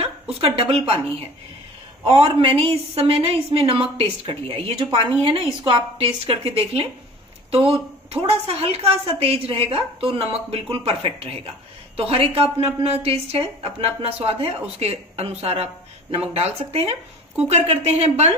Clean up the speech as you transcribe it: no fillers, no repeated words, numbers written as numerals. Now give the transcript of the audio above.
उसका डबल पानी है। और मैंने इस समय ना इसमें नमक टेस्ट कर लिया। ये जो पानी है ना, इसको आप टेस्ट करके देख लें तो थोड़ा सा हल्का सा तेज रहेगा तो नमक बिल्कुल परफेक्ट रहेगा। तो हर एक का अपना अपना टेस्ट है, अपना अपना स्वाद है, उसके अनुसार आप नमक डाल सकते हैं। कुकर करते हैं बंद।